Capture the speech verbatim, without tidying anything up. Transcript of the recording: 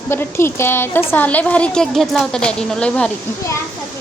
बरं ठीक आहे. तसा लय भारी केक घेतला होता डॅडीनं, लय भारी.